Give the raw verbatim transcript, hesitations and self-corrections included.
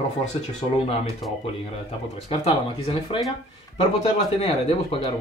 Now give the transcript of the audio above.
Però forse c'è solo una metropoli, in realtà potrei scartarla, ma chi se ne frega. Per poterla tenere devo pagare.